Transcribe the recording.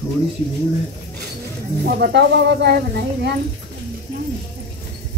थोड़ी सी भूल है। और बताओ बाबा साहेब, नहीं ध्यान।